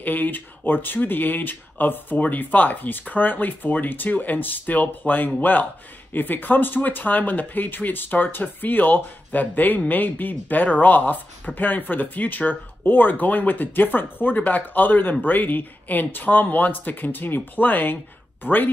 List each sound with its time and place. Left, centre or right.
0.0 s speech: left